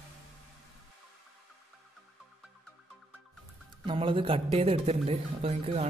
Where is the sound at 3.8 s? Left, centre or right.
Centre.